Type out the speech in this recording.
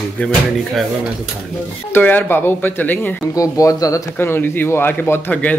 मैंने नहीं खाया हुआ, मैं तो खाने लगा। तो यार बाबा ऊपर चले गए, उनको बहुत ज़्यादा थकन हो रही थी, वो आके बहुत थक गए।